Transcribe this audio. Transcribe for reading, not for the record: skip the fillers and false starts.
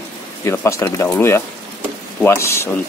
Dilepas terlebih dahulu ya, tuas.